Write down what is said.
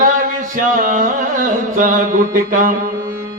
विषाचा गुटका.